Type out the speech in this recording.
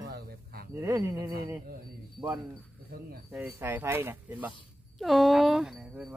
ນີ້ເດ້ ນີ້ ບ່ອນໃສ່ສາຍໄຟນະ ເຫັນບໍ່? ໂອ້ ເພິ່ນວ